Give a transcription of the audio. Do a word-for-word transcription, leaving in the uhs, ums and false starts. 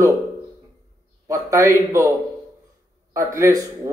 Patay mo at least.